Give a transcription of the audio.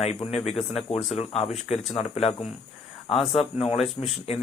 നൈപുണ്യ വികസന കോഴ്സുകൾ ആവിഷ്കരിച്ച് നടപ്പിലാക്കും. ASAP knowledge mission എന്നീ.